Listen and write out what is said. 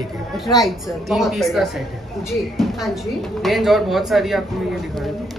Right sir, 3 piece का set है जी। हाँ जी, रेंज और बहुत सारी आपको मैं ये दिखा देता हूँ।